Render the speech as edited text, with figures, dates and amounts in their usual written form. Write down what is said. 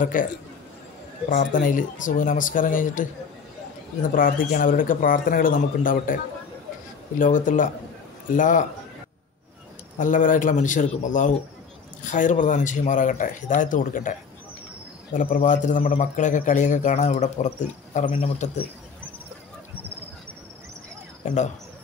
ഒക്കെ പ്രാർത്ഥനയിൽ സുബഹ് നമസ്കാരം കഴിഞ്ഞിട്ട് ഇരുന്ന് പ്രാർത്ഥിക്കാൻ അവരുടെയൊക്കെ പ്രാർത്ഥനകൾ നമുക്കുണ്ടാവട്ടെ. ഈ ലോകത്തുള്ള എല്ലാ നല്ലവരായിട്ടുള്ള മനുഷ്യർക്കും അള്ളാഹു ഖൈർ പ്രദാനം ചെയ്യുമാറാകട്ടെ, ഹിദായത്ത് കൊടുക്കട്ടെ. അതുപോലെ പ്രഭാതത്തിൽ നമ്മുടെ മക്കളെയൊക്കെ കളിയൊക്കെ കാണാം ഇവിടെ പുറത്ത് ഹറമിന്റെ മുറ്റത്ത് കണ്ടോ.